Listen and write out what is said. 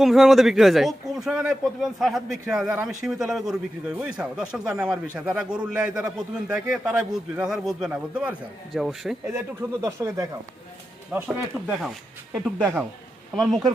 কম সময়ের মধ্যে বিক্রি হয়ে যায়। খুব কম সময়, মানে প্রতিদিন 6-7 বিক্রি হয়। আর আমি সীমিত লাভে গরু বিক্রি করি, বুঝছো? দর্শক জানে আমার বিষয়, যারা গরুর লেয়, যারা প্রতিদিন দেখে তারাই বুঝবে, যারা বুঝবে না, বুঝতে পারছো? জি অবশ্যই। এই যে একটু সুন্দর দর্শকে দেখাও, দর্শকে একটু দেখাও, একটু দেখাও আমার মুখের।